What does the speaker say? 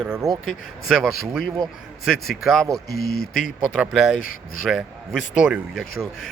Роки. Це важливо, це цікаво, і ти потрапляєш вже в історію, якщо